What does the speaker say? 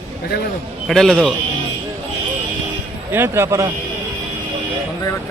ಕಡೆಯಲ್ಲದು. ಏನು ಹೇಳ್ತೀರಿ ವ್ಯಾಪಾರ?